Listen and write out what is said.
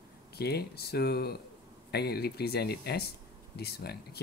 Okay, so I represent it as this one. Okay.